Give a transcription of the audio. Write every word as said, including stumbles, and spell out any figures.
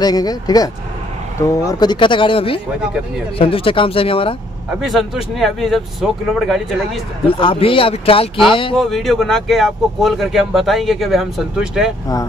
रहेंगे, ठीक है। तो और कोई दिक्कत है गाड़ी में अभी? कोई दिक्कत नहीं है। संतुष्ट है काम से अभी हमारा? अभी संतुष्ट नहीं, अभी जब सौ किलोमीटर गाड़ी चलेगी अभी अभी ट्रायल किए हैं, आपको वीडियो बना के आपको कॉल करके हम बताएंगे कि भाई हम संतुष्ट हैं। हाँ।